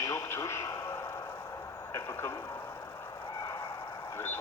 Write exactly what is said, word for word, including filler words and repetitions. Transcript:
Yoktur. E bakalım. Evet.